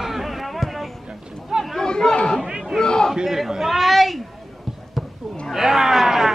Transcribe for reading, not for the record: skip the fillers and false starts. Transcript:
Kidding me? Yeah!